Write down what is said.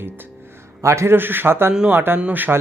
1857-58 সালে।